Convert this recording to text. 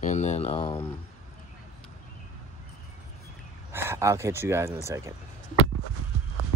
And then I'll catch you guys in a second.